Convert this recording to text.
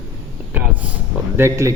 কাজ দেখলে।